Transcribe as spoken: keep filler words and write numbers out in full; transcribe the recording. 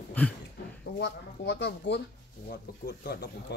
ប្រវត្តិប្រវត្តិគាត់ប្រកួត ប្រវត្តិប្រកួតគាត់ដប់ប្រាំពីរ។